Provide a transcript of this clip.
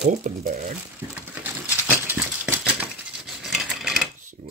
Open bag. Let's see.